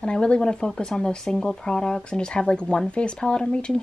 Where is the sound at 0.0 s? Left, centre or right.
Left.